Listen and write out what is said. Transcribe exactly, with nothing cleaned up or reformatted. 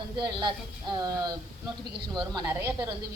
வந்து எல்லாருக்கும் நோட்டிஃபிகேஷன் வருமா? நிறைய பேர் வந்து.